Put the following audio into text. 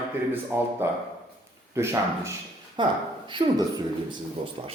Ceramiklerimiz altta döşenmiş. Ha, şunu da söyleyeyim size dostlar.